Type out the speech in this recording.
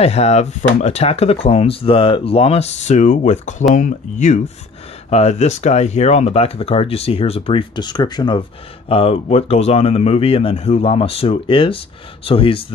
I have from Attack of the Clones, the Lamma Sue with Clone Youth. This guy here on the back of the card, you see here's a brief description of what goes on in the movie and then who Lamma Sue is. So he's